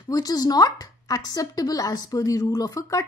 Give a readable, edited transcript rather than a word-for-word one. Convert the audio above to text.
which is not acceptable as per the rule of a cut.